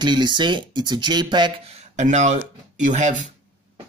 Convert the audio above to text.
Clearly see it's a JPEG, and now you have.